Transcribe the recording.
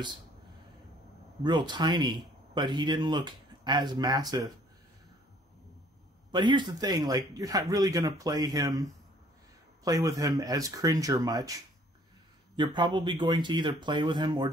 Real tiny, but he didn't look as massive. But here's the thing, like, you're not really going to play with him as Cringer much. You're probably going to either play with him or